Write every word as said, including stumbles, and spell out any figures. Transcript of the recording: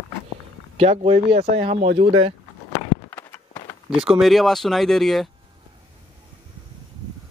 क्या कोई भी ऐसा यहाँ मौजूद है जिसको मेरी आवाज़ सुनाई दे रही है?